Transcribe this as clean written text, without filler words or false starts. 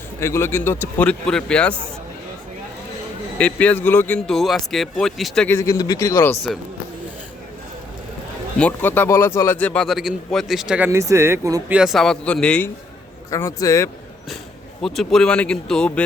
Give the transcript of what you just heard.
এগুলো কিন্তু হচ্ছে ফরিদপুরের পেঁয়াজ। এই পেঁয়াজগুলো কিন্তু আজকে 35 টাকা কেজি কিন্তু বিক্রি করা হচ্ছে। মোট কথা বলা চলে যে বাজারে কিন্তু 35 টাকার নিচে কোনো পেঁয়াজ আপাতত নেই, কারণ হচ্ছে প্রচুর পরিমাণে কিন্তু।